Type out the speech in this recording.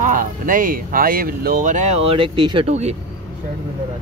हाँ नहीं, हाँ ये लोअर है और एक टी शर्ट होगी। शर्ट भी।